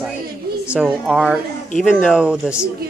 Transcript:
So even though this